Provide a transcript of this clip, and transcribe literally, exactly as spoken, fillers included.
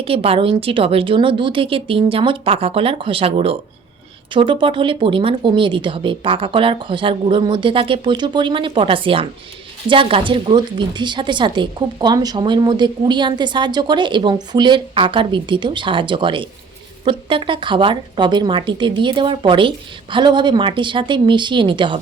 থেকে বারো ইঞ্চি টবের জন্য দু থেকে তিন চামচ পাকা কলার খোসা গুঁড়ো। ছোটো পট হলে পরিমাণ কমিয়ে দিতে হবে। পাকা কলার খোসার গুঁড়োর মধ্যে থাকে প্রচুর পরিমাণে পটাশিয়াম, যা গাছের গ্রোথ বৃদ্ধির সাথে সাথে খুব কম সময়ের মধ্যে কুড়ি আনতে সাহায্য করে এবং ফুলের আকার বৃদ্ধিতেও সাহায্য করে। প্রত্যেকটা খাবার টবের মাটিতে দিয়ে দেওয়ার পরে ভালোভাবে মাটির সাথে মিশিয়ে নিতে হবে।